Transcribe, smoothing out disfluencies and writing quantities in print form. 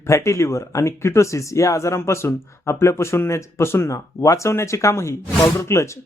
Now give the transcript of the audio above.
Fatty liver आणि ketosis या आजारांपासून आपल्या पशूंना वाचवण्याचे कामही पावडर क्लच.